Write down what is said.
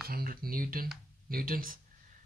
500 newtons.